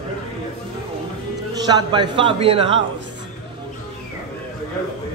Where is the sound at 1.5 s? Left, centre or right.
Centre.